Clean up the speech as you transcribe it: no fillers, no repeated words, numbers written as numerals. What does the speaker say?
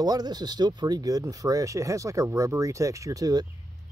A lot of this is still pretty good and fresh. It has like a rubbery texture to it.